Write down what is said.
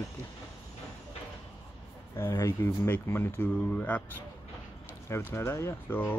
And how you can make money through apps, everything like that. Yeah, so.